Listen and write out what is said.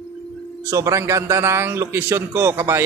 Sobrang ganda ng lokasyon ko, kabayan.